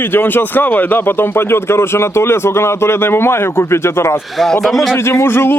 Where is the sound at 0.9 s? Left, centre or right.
Left.